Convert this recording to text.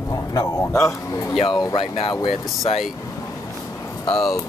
No, on. Yo, right now we're at the site of